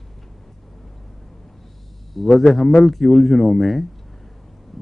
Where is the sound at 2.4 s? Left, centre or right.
Centre.